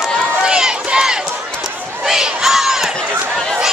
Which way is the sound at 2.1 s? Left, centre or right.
Centre.